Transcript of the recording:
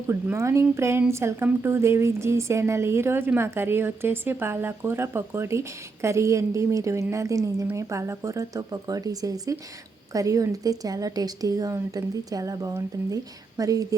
Good morning friends, welcome to Deviji channel. ఈరోజు మా curry వచ్చేసి పాలకూర పకోడీ కర్రీ అండి. మీరు విన్నది నిజమే, పాలకూరతో పకోడీ చేసి కర్రీ వండితే చాలా టేస్టీగా ఉంటుంది, చాలా బాగుంటుంది. మరి ఇది.